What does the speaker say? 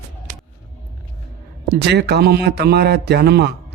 જે કામમાં તમારા ધ્યાનમાં.